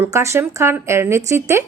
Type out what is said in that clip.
কাশেম খান এর নেতৃত্বে।